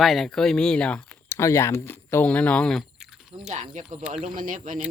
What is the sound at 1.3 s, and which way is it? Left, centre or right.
Speech, left.